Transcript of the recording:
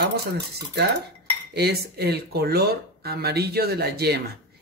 Vamos a necesitar es el color amarillo de la yema.